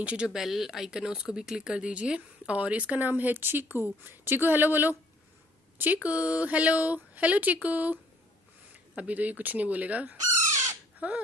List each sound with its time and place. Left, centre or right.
0.0 s speech: right
0.3 s speech: centre; by 3.1 s right
3.1 s a woman's voice: right
6.0 s a woman's voice: right
10.5 s bird: right
11.0 s speech: right